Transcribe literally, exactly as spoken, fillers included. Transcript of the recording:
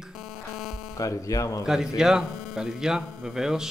Καρυδιά, άμα Καρυδιά, Καρυδιά, βεβαίως.